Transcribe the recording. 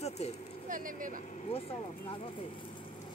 من نمیرم.